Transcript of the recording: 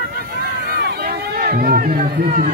Para buscar la próxima.